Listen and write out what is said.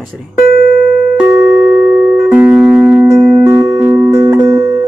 यसरी।